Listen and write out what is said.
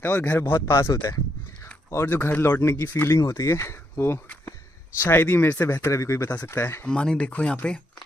और घर बहुत पास होता है और जो घर लौटने की फीलिंग होती है वो शायद ही मेरे से बेहतर अभी कोई बता सकता है। अम्मा ने देखो यहाँ पे।